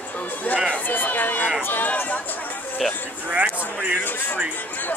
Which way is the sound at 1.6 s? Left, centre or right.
Left.